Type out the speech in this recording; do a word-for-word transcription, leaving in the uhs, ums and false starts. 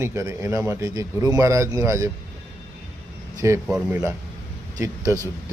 કરે એના માટે જે ગુરુ મહારાજનું આજે છે ફોર્મ્યુલા, ચિત્ત શુદ્ધિ.